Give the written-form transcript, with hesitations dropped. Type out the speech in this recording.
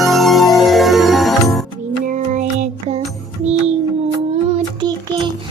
వినాయక నీ మూర్తికే.